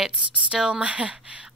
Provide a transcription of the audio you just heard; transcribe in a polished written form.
It's still my...